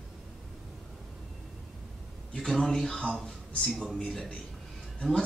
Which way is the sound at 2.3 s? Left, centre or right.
Centre.